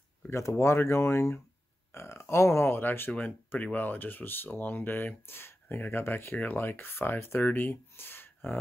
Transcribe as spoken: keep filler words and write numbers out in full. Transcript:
We got the water going. Uh, all in all, it actually went pretty well. It just was a long day. I think I got back here at like five thirty.